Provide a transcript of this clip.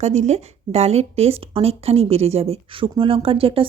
দিলে ডালের টেস্ট অনেকখানি বেড়ে যাবে। শুকনো লঙ্কার যে একটা